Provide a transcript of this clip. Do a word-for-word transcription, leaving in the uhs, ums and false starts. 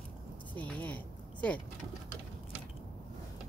Sit. Sit.